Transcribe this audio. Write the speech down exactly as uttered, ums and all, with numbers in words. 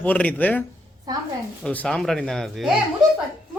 போடுறது? சாம்பிராணி. ஓ, சாம்பிராணி தானே அது? ஏ, முடி.